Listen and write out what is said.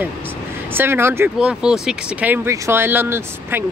700 146 to Cambridge via London's Paddington.